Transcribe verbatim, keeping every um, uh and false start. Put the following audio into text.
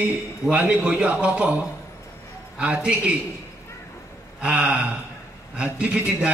Wani kojo akoko atiki a a deputy.